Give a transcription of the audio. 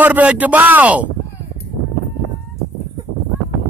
Quarterback the ball.